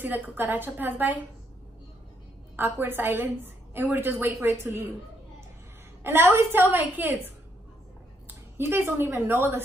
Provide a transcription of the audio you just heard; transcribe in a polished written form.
See the cucaracha pass by, awkward silence, and we'd just wait for it to leave. And I always tell my kids, you guys don't even know the